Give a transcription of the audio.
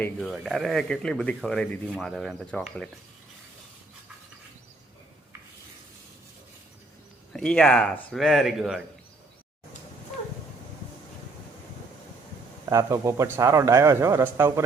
Good. અરે, કેટલી બધી ખવડાવી દીધી માધવે તો chocolate. Yes, very good. આ તો પોપટ સારો ડાયો છે હો, રસ્તા ઉપર.